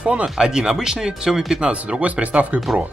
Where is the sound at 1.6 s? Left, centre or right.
Right.